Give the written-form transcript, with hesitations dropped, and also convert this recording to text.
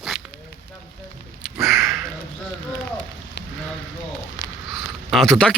A to taki.